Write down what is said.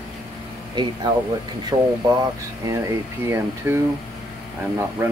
8 outlet control box and a PM2. I'm not running